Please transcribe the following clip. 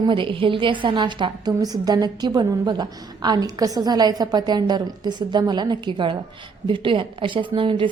मध्ये हेल्दी असा नाश्ता तुम्ही सुद्धा नक्की बनवून बघा आणि कसं झाला आहे चपाती अंडा रोल ते सुद्धा मला नक्की कळवा. भेटूयात अशाच नवीन.